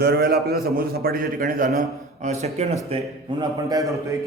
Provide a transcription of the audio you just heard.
दरवेळेला आपल्याला समुद्रसपाटीच्या ठिकाणी जाणं शक्य नसते, म्हणून आपण काय करतोय.